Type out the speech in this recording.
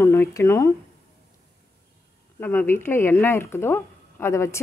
ஒன்று வைக்கணும். நம்ம வீட்டில் என்ன இருக்குதோ அதை வச்சு.